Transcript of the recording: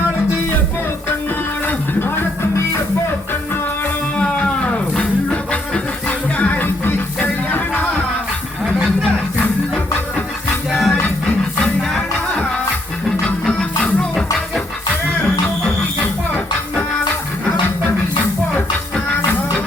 எப்போ கண்ணாலும் ஆடத்தம்பி எப்போ கண்ணாலும். செல்வபுரத்து சிங்காரிக்கு கல்யாணம், இந்த செல்வபுரத்து சிங்காரிக்கு கல்யாணம். எப்போ கண்ணாலும், எப்போ கண்ணாலும்.